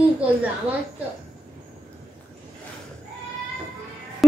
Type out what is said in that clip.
করলো আমার তো।